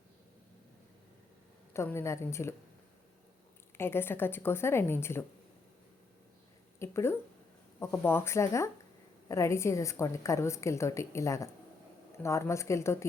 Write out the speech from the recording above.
9.5 ఇంచులు, ఎగస్ట్రా ఖర్చు కోసం 2 ఇంచులు. ఇప్పుడు ఒక బాక్స్ లాగా రెడీ చేసేసుకోండి కరువు స్కేల్ తోటి. ఇలాగా నార్మల్ స్కేల్తో.